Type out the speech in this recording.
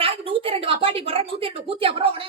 நாளைக்கு 102 வப்பாட்டி போடுற, 102 கூத்தியா போடுற, உடனே.